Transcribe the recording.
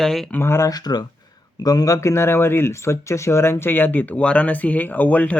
आहे महाराष्ट्र. गंगा किनाऱ्यावरील स्वच्छ शहरांच्या यादीत वाराणसी हे अव्वल.